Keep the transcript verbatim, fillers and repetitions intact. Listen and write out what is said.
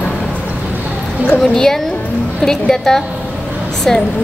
Kemudian klik data set.